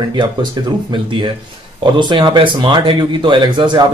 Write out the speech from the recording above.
Warranty आपको इसके through मिलती है। और दोस्तों यहाँ पे स्मार्ट है क्योंकि तो एलेक्सा से आप